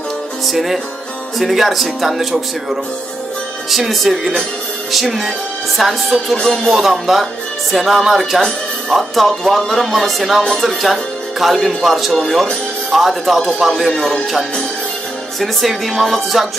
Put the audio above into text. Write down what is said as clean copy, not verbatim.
Seni gerçekten de çok seviyorum. Şimdi sevgilim, şimdi sensiz oturduğum bu odamda seni anarken, hatta duvarlarım bana seni anlatırken kalbim parçalanıyor. Adeta toparlayamıyorum kendimi. Seni sevdiğimi anlatacak.